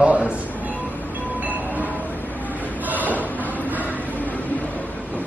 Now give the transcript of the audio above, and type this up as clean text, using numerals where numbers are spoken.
Daar is.